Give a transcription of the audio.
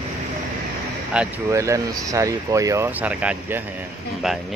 Ajuwâlân sari koyo, sarkaja ya, mbah ini.